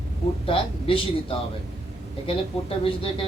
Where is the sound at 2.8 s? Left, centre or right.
Left.